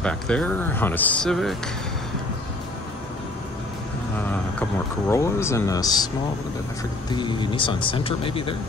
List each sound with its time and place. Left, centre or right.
0.0 s speech: centre
5.1 s speech: centre
7.1 s speech: centre